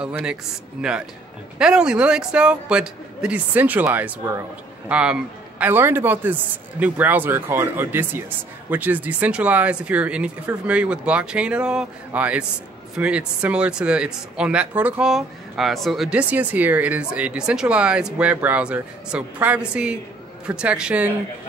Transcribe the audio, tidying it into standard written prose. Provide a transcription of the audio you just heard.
A Linux nut. Not only Linux though, but the decentralized world. I learned about this new browser called Odysseus, which is decentralized. If you're familiar with blockchain at all, it's similar to it's on that protocol. So Odysseus here, it is a decentralized web browser. So privacy, protection,